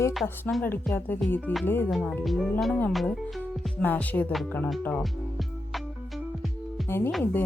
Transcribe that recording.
കഷ്ണം കടിക്കാത്ത രീതിയിൽ ഇത് നല്ലോണം നമ്മൾ സ്മാഷ് ചെയ്തെടുക്കണം കേട്ടോ. ഇനി ഇത്.